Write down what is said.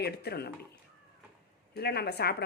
எடுத்துடணும். அப்படி இதில் நம்ம சாப்பிட.